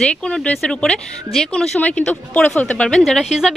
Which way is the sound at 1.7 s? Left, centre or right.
Left.